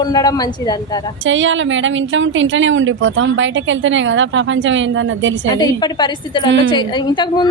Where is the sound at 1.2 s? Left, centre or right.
Right.